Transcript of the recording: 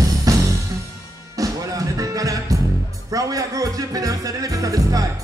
Hold on, you think of that? From where I grow jippy, them say the limit of the sky.